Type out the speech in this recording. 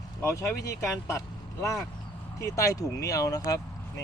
เราใช้วิธีการตัดรากที่ใต้ถุงนี้เอานะครับ